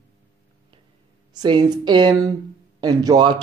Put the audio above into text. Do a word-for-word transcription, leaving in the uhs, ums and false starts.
Saints Anne and Joachim.